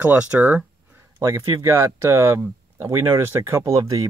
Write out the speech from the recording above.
cluster, like if you've got, we noticed a couple of the